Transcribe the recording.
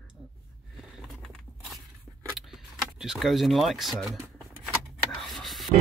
Just goes in like so.